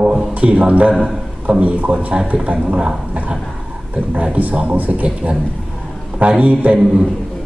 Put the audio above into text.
ที่ลอนดอนก็มีคนใช้ผลิตภัณฑ์ของเรานะครับ เป็นรายที่สองของสะเก็ดเงิน รายนี้เป็น